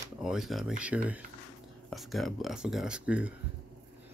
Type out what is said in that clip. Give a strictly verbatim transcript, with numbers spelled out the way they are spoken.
Always gotta make sure. I forgot I forgot a screw.